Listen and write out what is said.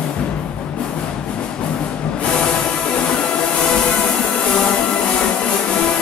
(no speech)